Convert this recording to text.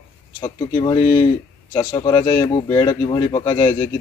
ଛତୁ କିଭଳି ଚାଷ କରାଯାଏ ଏବଂ ବେଡ଼ କିଭଳି ପକାଯାଏ, ଯେ କି।